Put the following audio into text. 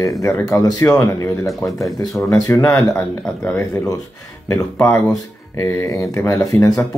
De recaudación, a nivel de la cuenta del Tesoro Nacional, a través de los pagos en el tema de las finanzas públicas.